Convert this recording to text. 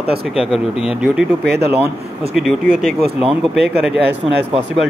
है उसकी क्या क्या ड्यूटी है। Duty to pay the loan, उसकी ड्यूटी होती है कि उस लोन को पे करे as soon as possible.